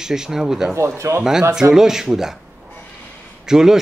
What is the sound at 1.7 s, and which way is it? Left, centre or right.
Speech, centre.